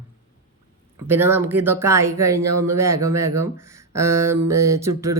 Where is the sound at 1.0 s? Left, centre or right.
Centre.